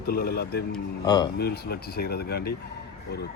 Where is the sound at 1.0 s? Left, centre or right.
Centre.